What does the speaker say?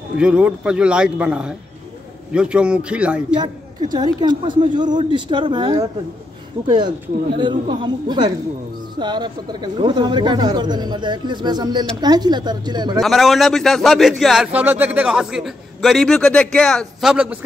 जो रोड पर जो लाइट बना है, जो चौमुखी लाइट या कचहरी कैंपस में जो रोड डिस्टर्ब है। तू क्या? अरे रुको, हम सारा पत्रकार रुको तो हमरे काट करता नहीं मर्द अखिलेश भाई हम ले लेम, काहे चिल्लाता चिल्ला? हमारा ओना भी सब भीज गया, सब लोग देख देख हंस के, गरीबी को देख के सब लोग।